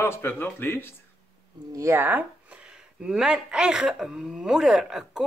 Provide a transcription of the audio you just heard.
Last but not least. Ja, mijn eigen moeder.